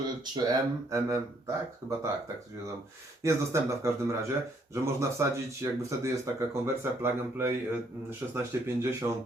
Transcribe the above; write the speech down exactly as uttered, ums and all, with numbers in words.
trzy M, M M, tak? Chyba tak, tak to się tam jest dostępna w każdym razie, że można wsadzić, jakby wtedy jest taka konwersja plug and play y, szesnaście pięćdziesiąt.